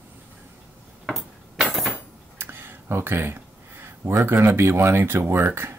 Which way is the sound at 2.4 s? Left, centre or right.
Right.